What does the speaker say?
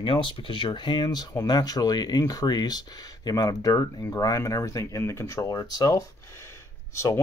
Else, because your hands will naturally increase the amount of dirt and grime and everything in the controller itself. So.